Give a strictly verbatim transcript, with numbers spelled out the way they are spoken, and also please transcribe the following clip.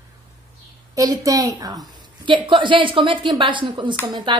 Ele tem, ó. Que, gente, comenta aqui embaixo no, nos comentários.